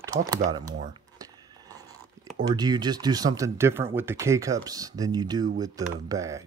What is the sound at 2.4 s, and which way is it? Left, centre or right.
Speech, centre.